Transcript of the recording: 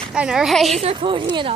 I know, right? He's recording it all.